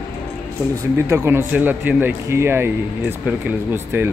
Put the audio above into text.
Pues los invito a conocer la tienda IKEA y espero que les guste el